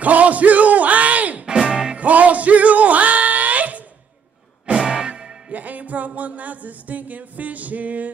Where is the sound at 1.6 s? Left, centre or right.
Centre.